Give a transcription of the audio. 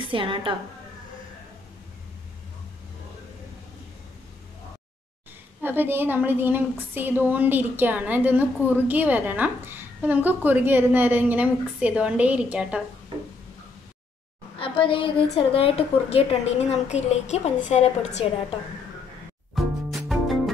ചെയ്യണം കേട്ടോ. അപ്പോൾ ഇതേ നമ്മളിതിങ്ങനെ മിക്സ് ചെയ്തുകൊണ്ടിരിക്കുകയാണ്. ഇതൊന്ന് കുറുകി വരണം. അപ്പോൾ നമുക്ക് കുറുകി വരുന്നവരെ ഇങ്ങനെ മിക്സ് ചെയ്തുകൊണ്ടേ ഇരിക്കാം കേട്ടോ. അപ്പോൾ അതേ ഇത് ചെറുതായിട്ട് കുറുകിയിട്ടുണ്ട്. ഇനി നമുക്ക് ഇതിലേക്ക് പഞ്ചസാര പൊടിച്ചിടാം കേട്ടോ.